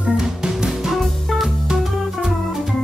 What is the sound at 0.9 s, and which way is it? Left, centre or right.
Music, centre.